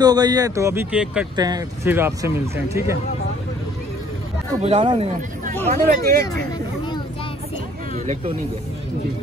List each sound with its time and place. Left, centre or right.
0.0 s speech: centre
4.6 s speech: right
5.7 s speech: right
7.9 s speech: right